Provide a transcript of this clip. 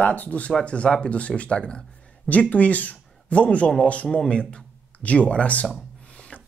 Do seu WhatsApp e do seu Instagram. Dito isso, vamos ao nosso momento de oração.